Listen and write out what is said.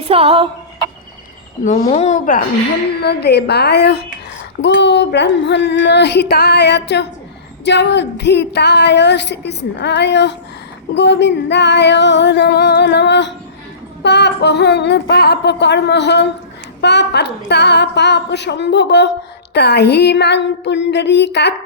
নমো ব্রাহ্মণ্য দেবায় গো ব্রাহ্মণ্য হিতায় চ জগদ্ধিতায় শ্রীকৃষ্ণায় গোবিন্দায় নমো নমঃ। পাপহং পাপকর্মহং পাপাত্মা পাপ সম্ভব ত্রাহি মাং পুণ্ডরীকাক্ষ।